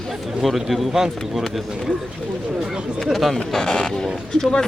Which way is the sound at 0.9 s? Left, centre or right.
Centre.